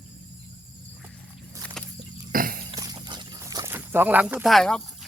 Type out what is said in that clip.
สองหลังสุดท้ายครับ